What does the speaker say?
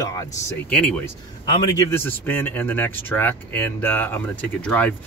God's sake. Anyways, I'm going to give this a spin and the next track, and I'm going to take a drive.